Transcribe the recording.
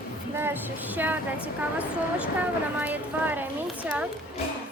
Далі ще одна цікава сумочка. Вона має два ремінця.